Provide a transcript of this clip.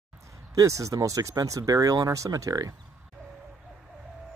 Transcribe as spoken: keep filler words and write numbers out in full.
This is the most expensive burial in our cemetery.